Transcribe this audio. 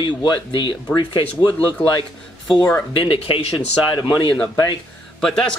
You what the briefcase would look like for Vindication side of Money in the Bank. But that's